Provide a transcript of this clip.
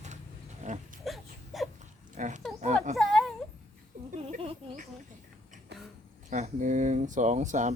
อ่ะ ฉันปวดใจ อ่ะหนึ่งสองสาม